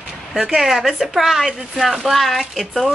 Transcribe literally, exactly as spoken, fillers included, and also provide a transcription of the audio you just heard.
Okay, I have a surprise. It's not black. It's a